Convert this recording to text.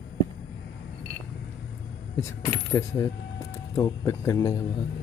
इस तरीके से टॉप पैक करने के बाद।